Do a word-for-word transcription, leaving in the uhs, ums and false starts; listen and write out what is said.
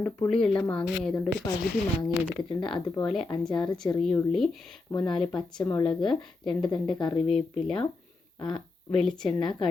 പുളിയുള്ള മാങ്ങ ആയതുകൊണ്ട് ഒരു പകുതി മാങ്ങ എടുത്തിട്ടുണ്ട്. അതുപോലെ അഞ്ചാറ് ചെറിയ ഉള്ളി, മൂന്നാല് പച്ചമുളക്, രണ്ട് തണ്ട് കറിവേപ്പില, വെളിച്ചെണ്ണ.